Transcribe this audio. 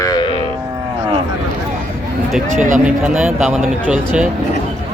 দেখছিলাম এখানে দামাদামি চলছে।